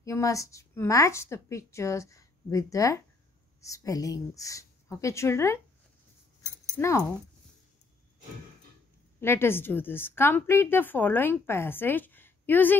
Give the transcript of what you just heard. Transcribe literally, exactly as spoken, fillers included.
You must match the pictures with their spellings. Okay, children? Now, let us do this. Complete the following passage using